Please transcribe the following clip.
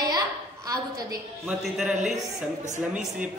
ಆಗುತ್ತದೆ. ಮತ್ತು ಇದರಲ್ಲಿ ಸ್ಲಮಿ.